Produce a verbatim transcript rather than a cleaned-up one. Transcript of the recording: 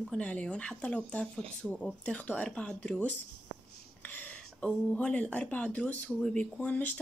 عليهم. حتى لو بتعرفوا تسوقوا بتاخدوا أربع دروس، وهول الأربع دروس هو بيكون مش.